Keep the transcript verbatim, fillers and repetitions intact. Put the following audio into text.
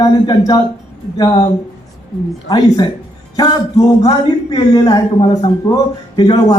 आणि त्यांच्या त्या, आई साहेब, ह्या दोघांनी पेललेलं आहे. तुम्हाला सांगतो, हे जेव्हा.